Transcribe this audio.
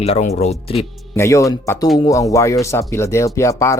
Larong road trip. Ngayon, patungo ang Warriors sa Philadelphia para